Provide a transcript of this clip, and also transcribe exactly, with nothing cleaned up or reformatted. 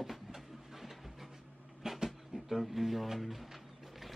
Don't know.